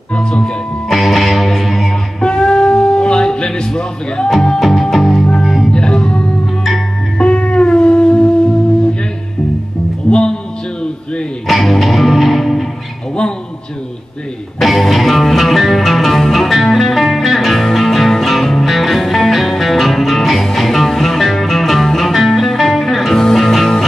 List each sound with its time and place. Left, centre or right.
0.1 s speech: left
0.8 s music: centre
2.1 s music: left
4.3 s music: centre
5.7 s music: left
10.1 s music: centre
11.4 s music: centre
14.6 s music: centre